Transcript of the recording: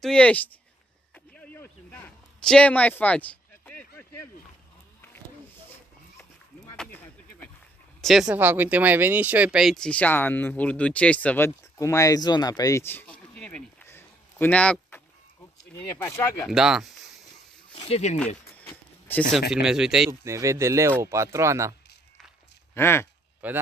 Tu ești? Eu sunt, da. Ce mai faci? Să trăiești, Costelul. Nu mai bine faci, tu ce faci? Ce să fac? Uite, mai venit și eu pe aici, așa, în Urducești, să văd cum mai e zona pe aici. Cu cine veni? Cu nea... Cu Nene Pașoagă? Da. Ce filmezi? Ce să-mi filmez? Uite aici ne vede Leo, patroana. Ha? Păi da.